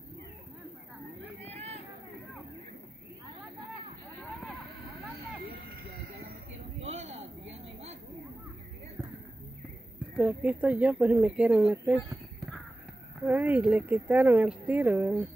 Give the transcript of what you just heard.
Pero aquí estoy yo, pues si me quieren meter. Ay, le quitaron el tiro, ¿verdad?